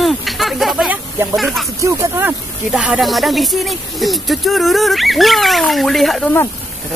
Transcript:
Tapi nggak apa-apa ya. Yang penting asik juga teman. Kita hadang-hadang di sini. Wow, lihat teman.